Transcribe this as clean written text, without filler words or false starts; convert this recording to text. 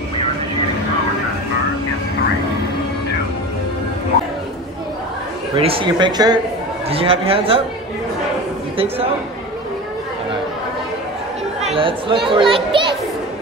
Ready to see your picture? Did you have your hands up? You think so? All right. Let's look for you. Like this.